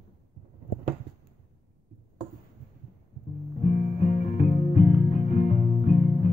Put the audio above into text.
(no speech)